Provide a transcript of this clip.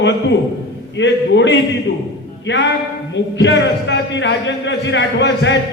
હતું એ જોડી દીધું. ક્યાંક મુખ્ય રસ્તાથી રાજેન્દ્રસિંહ રાઠવા સાહેબ.